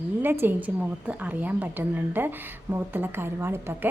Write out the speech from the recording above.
നല്ല ചേഞ്ച് മുഖത്ത് അറിയാൻ പറ്റുന്നുണ്ട്. മുഖത്തുള്ള കരുവാളിപ്പൊക്കെ.